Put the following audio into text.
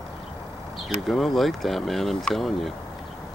You're gonna like that, man, I'm telling you.